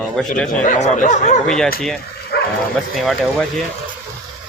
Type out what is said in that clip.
Bus station, Mahuva bus station પહોંચી ગયા છીએ. બસની વાટે ઊભા છીએ.